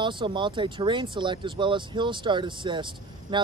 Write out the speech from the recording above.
Also multi-terrain select as well as hill start assist. Now